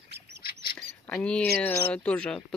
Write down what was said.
Они тоже.